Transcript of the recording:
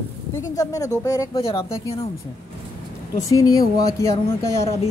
लेकिन जब मैंने दोपहर 1 बजे रब्ता किया ना उनसे, तो सीन ये हुआ कि यार उन्होंने कहा यार अभी।